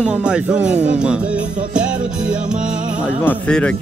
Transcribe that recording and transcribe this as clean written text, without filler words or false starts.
Mais uma. Mais uma feira aqui.